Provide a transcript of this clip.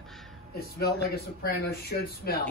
It smelled like a Soprano should smell.